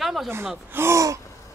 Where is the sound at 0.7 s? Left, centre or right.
Right.